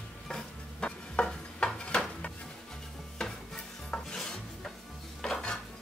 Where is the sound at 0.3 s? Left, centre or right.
Centre.